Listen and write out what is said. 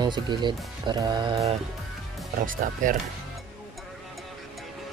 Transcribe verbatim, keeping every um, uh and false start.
Sa gilid para parang stopper.